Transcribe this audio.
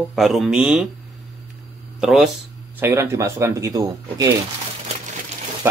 baru mie, terus sayuran dimasukkan begitu. Oke.